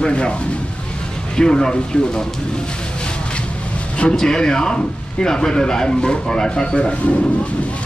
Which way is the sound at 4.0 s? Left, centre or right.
Centre.